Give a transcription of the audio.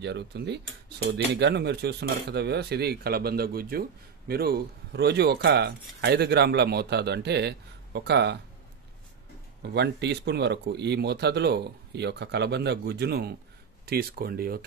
జరుగుతుంది. సో దీనికి గాను మీరు చూస్తున్నారు కదా వ్యూవర్స్, ఇది కలబంద గుజ్జు. మీరు రోజు ఒక 5 గ్రాముల మోతాదు, అంటే ఒక 1 టీ స్పూన్ వరకు ఈ మోతాదులో ఈ యొక్క కలబంద గుజ్జును తీసుకోండి. ఓకే.